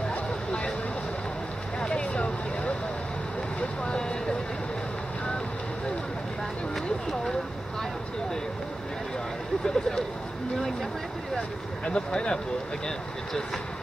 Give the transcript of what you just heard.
Yeah, they're so cute. Which one? The really small ones I have two. They really are. You're like, definitely have to do that this year. And the pineapple, again, it just.